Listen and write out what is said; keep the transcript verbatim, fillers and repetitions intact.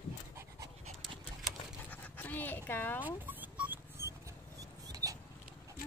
Ay, ikaw?